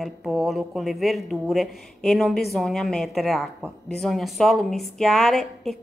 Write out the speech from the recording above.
Nel pollo con le verdure e non bisogna mettere acqua, bisogna solo mischiare e.